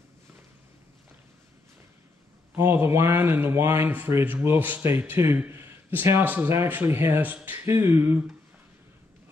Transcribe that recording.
All the wine in the wine fridge will stay too. This house actually has two